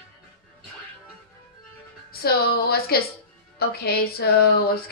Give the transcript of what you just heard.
So let's get